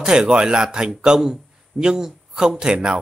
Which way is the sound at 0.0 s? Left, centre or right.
Centre.